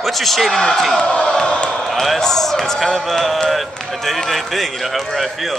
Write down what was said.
What's your shaving routine? It's kind of a day-to-day thing, you know, however I feel.